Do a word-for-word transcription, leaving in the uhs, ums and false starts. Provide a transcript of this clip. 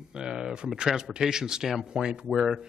uh, from a transportation standpoint where